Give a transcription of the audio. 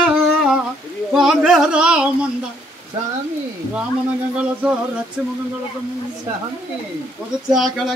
பாம்பே ராமண்டா சாமி. ராமனங்கலசோ ரட்சமுகங்கலசம் சாமி. பொதுச்சாக்கள.